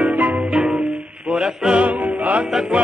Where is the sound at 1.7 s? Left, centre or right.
Right.